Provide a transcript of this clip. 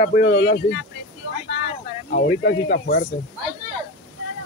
Podido doblar, sí. Ahorita sí está fuerte.